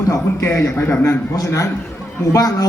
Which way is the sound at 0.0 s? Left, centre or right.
Left.